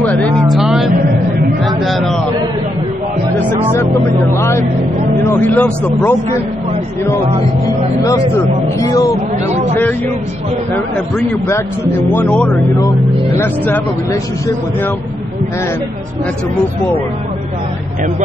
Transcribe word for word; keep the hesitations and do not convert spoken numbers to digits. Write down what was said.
At any time, and that uh, just accept him in your life. You know, he loves the broken. You know, he, he, he loves to heal and repair you and, and bring you back to in one order, you know, and that's to have a relationship with him and, and to move forward. And